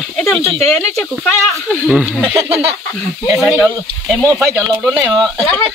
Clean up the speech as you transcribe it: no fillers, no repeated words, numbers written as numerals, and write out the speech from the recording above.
Em thầm tôi chế nó chưa cũng phải ạ. Em mua phải cho lâu đó này hả?